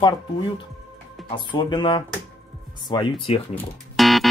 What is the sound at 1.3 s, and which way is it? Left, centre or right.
Speech, centre.